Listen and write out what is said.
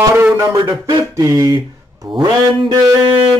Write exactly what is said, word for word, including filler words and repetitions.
Auto number to fifty, Brendan